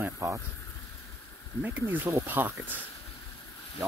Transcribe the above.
Plant pots. I'm making these little pockets.